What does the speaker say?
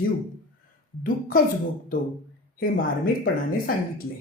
जीव दुःखच भोगतो हे मार्मिकपणाने सांगितले.